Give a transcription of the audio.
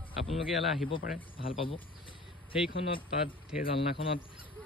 আপোনালোকে ইয়ালৈ আহিব পাৰে, ভাল পাব। সেইখনত তাত সেই জালনাখনত।